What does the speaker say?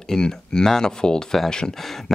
in manifold fashion.